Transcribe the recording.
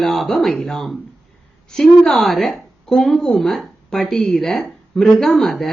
கலாப மயிலாம். சிங்கார குங்கும படீர மிருகமத.